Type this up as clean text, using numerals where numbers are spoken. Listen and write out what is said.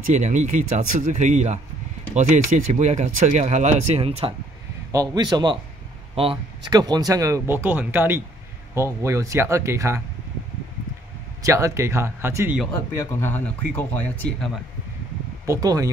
这两粒可以砸吃就可以了。我这些线全部要给它撤掉，它那个线很惨。哦，为什么？哦，这个风扇的无够很大力。哦，我有加二给他，加二给他，他这里有二，不要管他，他拿开过花要接他嘛。不过很。